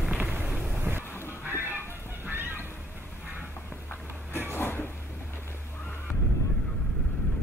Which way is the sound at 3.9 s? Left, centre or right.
Left.